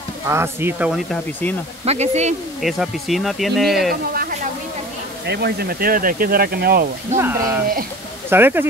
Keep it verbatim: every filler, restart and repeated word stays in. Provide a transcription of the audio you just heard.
Ah, sí, está bonita esa piscina. ¿Va que sí? Esa piscina tiene... Y mira cómo baja la agüita aquí. Ey, vos, si se metió desde aquí, ¿será que me ahogo? No, hombre. ¿Sabes que si